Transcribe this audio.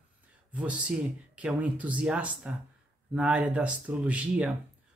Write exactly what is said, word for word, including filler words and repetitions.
Você que é um entusiasta na área da astrologia,